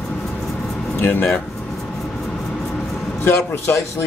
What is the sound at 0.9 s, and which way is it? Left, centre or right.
Speech, left.